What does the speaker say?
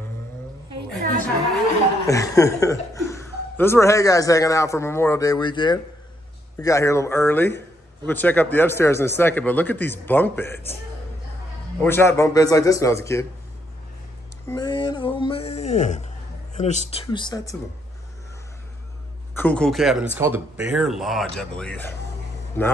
Hey, This is where Hey Guys hanging out for Memorial Day weekend. We got here a little early. We'll go check up the upstairs in a second, but look at these bunk beds. I wish I had bunk beds like this when I was a kid. Man, oh man. And there's two sets of them. Cool, cool cabin. It's called the Bear Lodge, I believe. Not